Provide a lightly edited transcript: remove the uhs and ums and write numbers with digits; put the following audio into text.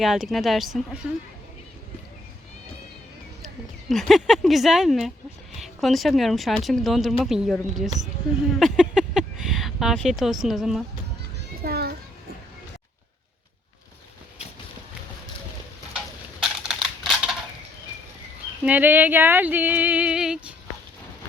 Geldik, ne dersin? Güzel mi? Konuşamıyorum şu an çünkü dondurma mı yiyorum diyorsun. Afiyet olsun o zaman. Sağ ol. Nereye geldik?